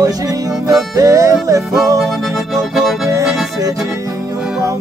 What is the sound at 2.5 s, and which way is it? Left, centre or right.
Music, centre.